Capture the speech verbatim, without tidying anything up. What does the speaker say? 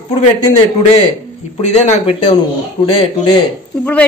ఇప్పుడు పెట్టింది టుడే, ఇప్పుడు ఇదే నాకు పెట్టావు నువ్వు టుడే టుడే. ఇప్పుడు.